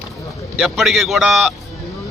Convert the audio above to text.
ఎప్పటికీ కూడా.